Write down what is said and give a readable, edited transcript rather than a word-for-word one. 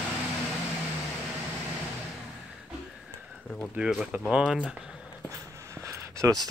And we'll do it with them on. So it's